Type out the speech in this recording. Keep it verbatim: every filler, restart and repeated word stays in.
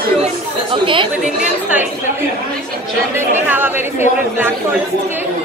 Okay. With Indian style filling. And then we have our very favorite black forest cake.